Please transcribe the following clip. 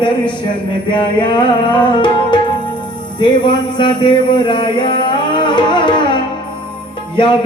दर्शन द्याया, देवांचा देवराया या.